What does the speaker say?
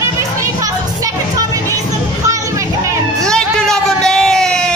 Newcastle, second time we've used them, highly recommend. Legend of a man!